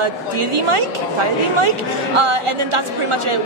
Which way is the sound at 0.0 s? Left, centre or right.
Right.